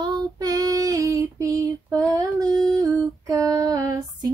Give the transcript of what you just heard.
Baby Beluga, sing.